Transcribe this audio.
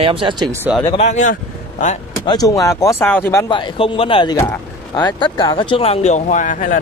Em sẽ chỉnh sửa cho các bác nhá. Đấy, nói chung là có sao thì bán vậy, không vấn đề gì cả. Đấy, tất cả các chức năng điều hòa hay là.